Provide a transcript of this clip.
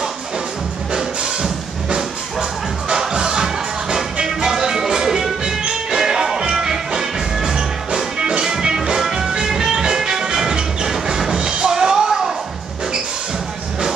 发生什么事？